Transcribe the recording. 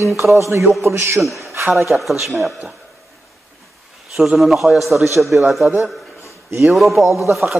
Inqirozni yo'q qilish uchun harakat qilishmayapti. So'zini nihoyasida Richard Bell aytadi, Yevropa oldida faqat.